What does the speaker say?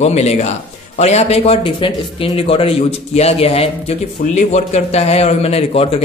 को मिलेगा। और यहाँ पे एक और different screen recorder use किया गया है जो कि फुल्ली वर्क करता है और मैंने रिकॉर्ड करके।